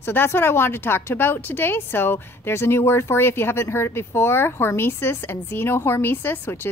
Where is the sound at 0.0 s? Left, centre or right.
Left.